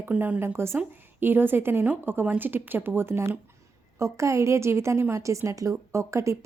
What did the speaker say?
లేకుండా ఉండడం కోసం ఈరోజైతే నేను ఒక మంచి టిప్ చెప్పబోతున్నాను. ఒక్క ఐడియా జీవితాన్ని మార్చేసినట్లు ఒక్క టిప్.